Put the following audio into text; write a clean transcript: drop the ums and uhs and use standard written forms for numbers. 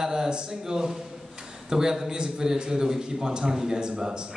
That single that we have the music video to that we keep on telling you guys about.